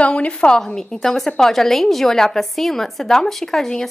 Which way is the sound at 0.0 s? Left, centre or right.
Left.